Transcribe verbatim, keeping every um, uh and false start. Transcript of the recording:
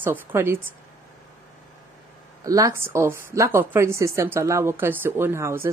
Of credit lacks of lack of credit system to allow workers to own houses.